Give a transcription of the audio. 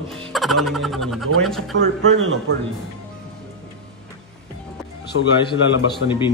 Galing yan, ano. Gawa yan sa pearl, no? Pearl. So guys, ilalabas na ni Bing.